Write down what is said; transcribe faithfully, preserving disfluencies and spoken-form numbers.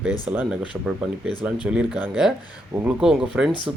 பேசலாம், நெகோஷியபிள் பண்ணி பேசலாம்னு சொல்லியிருக்காங்க. உங்களுக்கும் உங்கள் ஃப்ரெண்ட்ஸுக்கும்.